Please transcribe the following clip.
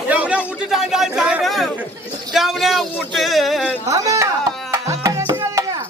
எவனே விட்டுட்டான்டா சாமி, எவனே விட்டு. ஆமா, தப்பா நினைச்சுக்காதீங்க.